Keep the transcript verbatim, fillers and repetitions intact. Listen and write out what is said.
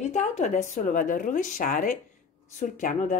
Lievitato, adesso lo vado a rovesciare sul piano da